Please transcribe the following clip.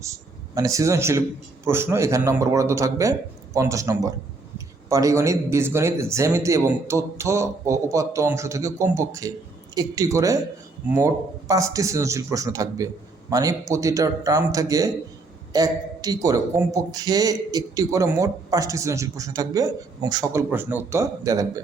মানে সৃজনশীল প্রশ্ন, এখানে নম্বর বরাদ্দ থাকবে 50 নম্বর। পাটিগণিত, বীজগণিত, জ্যামিতি এবং তথ্য ও উপাত্ত অংশ থেকে কমপক্ষে একটি করে মোট 5টি সৃজনশীল প্রশ্ন থাকবে। মানে প্রতিটা টার্ম থেকে একটি করে, কমপক্ষে একটি করে মোট 5টি সৃজনশীল প্রশ্ন থাকবে এবং সকল প্রশ্নের উত্তর দেওয়া থাকবে।